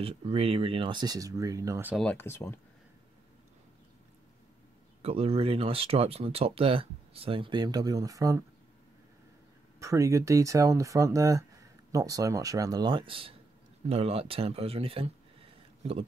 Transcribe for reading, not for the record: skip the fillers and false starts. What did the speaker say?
Really, really nice. This is really nice. I like this one. Got the really nice stripes on the top there, saying BMW on the front. Pretty good detail on the front there. Not so much around the lights. No light tampos or anything. We've got the